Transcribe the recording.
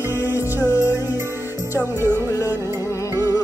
Đi chơi trong những lần mưa.